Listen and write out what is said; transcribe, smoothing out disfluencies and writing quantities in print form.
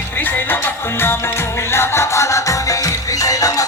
శ్రీశైలం వస్తున్నాము. పిల్ల పాపాలతోని శ్రీశైలం.